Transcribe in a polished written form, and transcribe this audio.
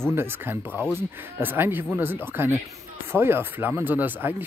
Wunder ist kein Brausen. Das eigentliche Wunder sind auch keine Feuerflammen, sondern das eigentliche